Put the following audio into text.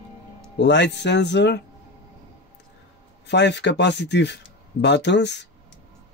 Light sensor, 5 capacitive buttons.